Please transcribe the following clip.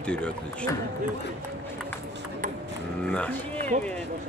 Отлично. На.